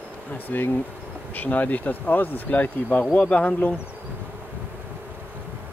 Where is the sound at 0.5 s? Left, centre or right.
Left.